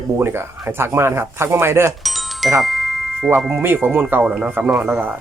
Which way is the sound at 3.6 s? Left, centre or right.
Right.